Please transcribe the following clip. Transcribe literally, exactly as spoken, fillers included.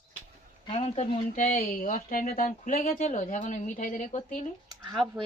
এখন তোর মনটা এই অফ টাইমটা তখন খুলে গেছিল, যখন ওই মিঠাইদের এ করতে এলি। হাফ হয়ে।